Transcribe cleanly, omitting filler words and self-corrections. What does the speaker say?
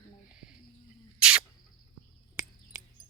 Night.